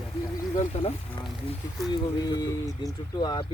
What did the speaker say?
ఇదంతానా? దీని చుట్టూ ఆపి.